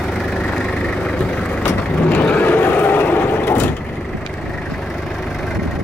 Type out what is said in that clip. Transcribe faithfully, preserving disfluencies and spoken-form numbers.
(no speech)